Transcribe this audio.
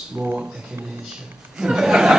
More echinacea.